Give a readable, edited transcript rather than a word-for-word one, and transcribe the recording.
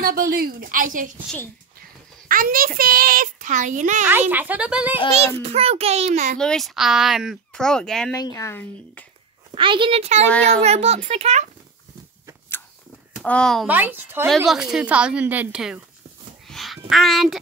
A balloon as a sheep. And this is, tell your name. I sat on a balloon. He's pro gamer. Lewis, I'm pro at gaming and... Are you going to tell him your Roblox account? Mine's Roblox 2002. And